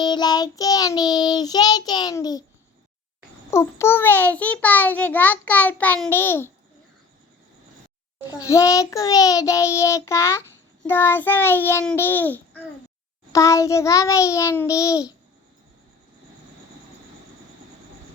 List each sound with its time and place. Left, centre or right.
0.0 s child singing: centre
3.5 s a child's voice: centre
8.3 s a child's voice: centre